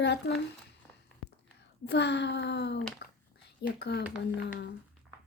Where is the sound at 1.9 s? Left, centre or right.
Left.